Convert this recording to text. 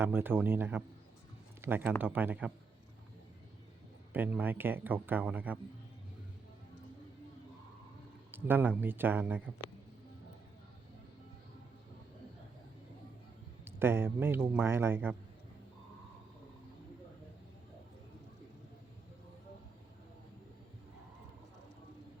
ตามเบอร์โทรนี้นะครับ รายการต่อไปนะครับ เป็นไม้แกะเก่าๆนะครับ ด้านหลังมีจานนะครับ แต่ไม่รู้ไม้อะไรครับ